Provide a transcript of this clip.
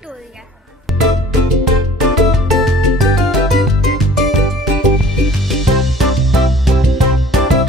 हो रही है।